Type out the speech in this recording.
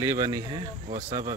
बनी है वो सब।